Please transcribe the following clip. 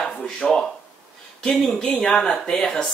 Jó, que ninguém há na terra.